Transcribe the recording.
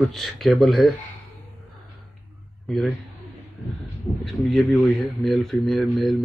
कुछ केबल है, ये रही, इसमें ये भी वही है, male female male.